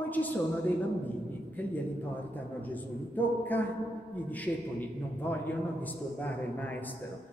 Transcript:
Poi ci sono dei bambini che glieli portano, Gesù li tocca, i discepoli non vogliono disturbare il maestro.